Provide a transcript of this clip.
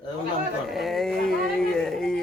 এই।